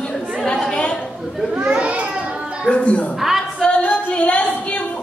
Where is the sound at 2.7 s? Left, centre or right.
Left.